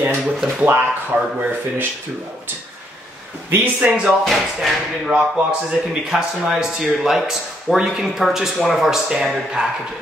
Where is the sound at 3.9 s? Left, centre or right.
Centre.